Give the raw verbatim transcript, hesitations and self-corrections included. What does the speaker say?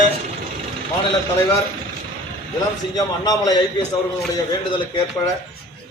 மாநில தலைவர் இளம் சிங்கம் அண்ணாமலை ஐபிஎஸ் அவர்களுடைய வேண்டுதலுக்கு ஏற்ப.